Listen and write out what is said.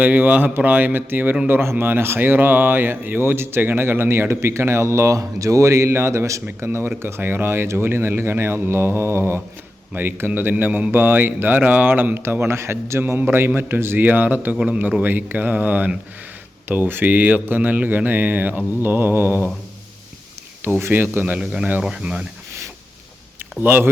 വിവാഹപ്രായമെത്തിയവരുണ്ട് റഹ്മാനെ, ഹൈറായ യോജിച്ച ഗണകളെ നീ അടുപ്പിക്കണേ അല്ലോ. ജോലിയില്ലാതെ വിഷമിക്കുന്നവർക്ക് ഹൈറായ ജോലി നൽകണേ അല്ലോ. മരിക്കുന്നതിന് മുമ്പായി ധാരാളം തവണ ഹജ്ജും ഉംറയും മറ്റും സിയാറത്തുകളും നിർവഹിക്കാൻ തൗഫീഖ് നൽകണേ അല്ലോ, തൗഫീഖ് നൽകണേ റഹ്മാനെ. അള്ളാഹു.